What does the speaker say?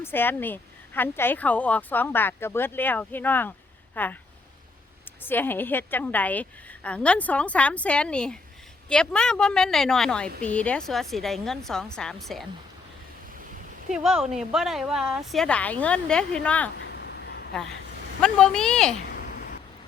แสนนี่ หันใจเข้าออก2 บาทก็เบิดแล้วพี่น้องค่ะ เสียให้เฮ็ดจังใดเงิน2-3 แสนนี่ เก็บมาบ่แม่นน้อยๆหน่อยปีเด้สัวสิได้เงิน2-3 แสน ที่เว้านี่บ่ได้ว่าเสียดายเงินเด้พี่น้อง ค่ะ มันบ่มี